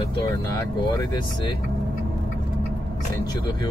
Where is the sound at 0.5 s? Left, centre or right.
Centre.